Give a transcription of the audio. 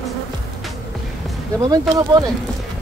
De momento no pone.